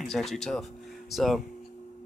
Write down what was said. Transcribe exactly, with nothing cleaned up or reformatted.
It's actually tough. So.